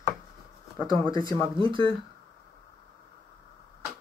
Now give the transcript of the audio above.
Потом вот эти магниты.